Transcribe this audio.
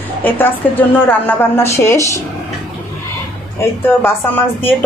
এই তো আজকের জন্য রান্না বান্না শেষ। এই তো বাসা মাছ দিয়ে।